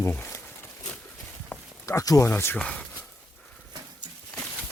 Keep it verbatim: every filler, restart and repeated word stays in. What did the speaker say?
딱 좋아, 날씨가.